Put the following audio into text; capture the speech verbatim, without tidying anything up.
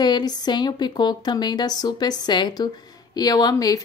Ele sem o picô, que também dá super certo. E eu amei.